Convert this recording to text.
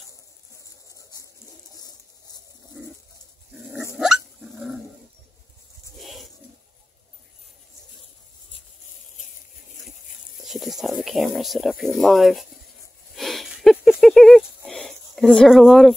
Should just have a camera set up here live. Because there are a lot of